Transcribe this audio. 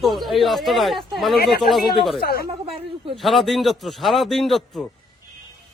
তো এই রাস্তাটায় মানুষজন চলাচলতি করে সারাদিন যাত্র, সারাদিন যাত্র।